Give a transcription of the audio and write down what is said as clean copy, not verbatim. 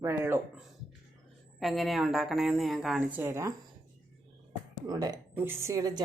വെള്ളവും. എങ്ങനെയാണ് ഉണ്ടാക്കണതെന്ന് ഞാൻ കാണിച്ചു തരാം. ഇവിടെ മിക്സിയുടെ.